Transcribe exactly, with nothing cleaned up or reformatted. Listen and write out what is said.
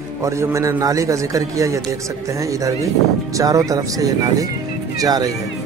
और जो मैंने नाली का जिक्र किया, ये देख सकते हैं इधर भी चारों तरफ से ये नाली जा रही है।